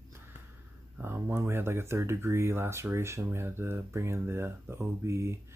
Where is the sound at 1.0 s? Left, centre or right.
Right.